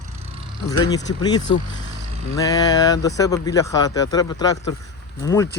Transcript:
Вже не в теплицю, не до себе біля хати, а треба трактор.